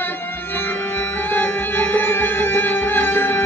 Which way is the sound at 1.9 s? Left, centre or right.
Left.